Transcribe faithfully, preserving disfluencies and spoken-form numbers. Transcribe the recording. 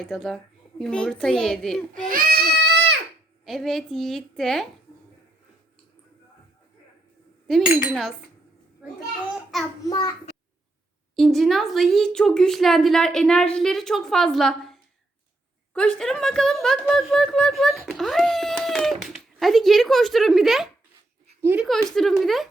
Faydalı. Yumurta yedi. Evet, Yiğit de. Değil mi İncinaz? İncinaz'la Yiğit çok güçlendiler. Enerjileri çok fazla. Koşturun bakalım. Bak bak bak bak bak. Ay! Hadi geri koşturun bir de. Geri koşturun bir de.